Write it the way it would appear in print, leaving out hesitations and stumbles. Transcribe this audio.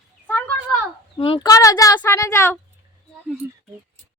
স্নান করবো। করো, যাও সানে যাও।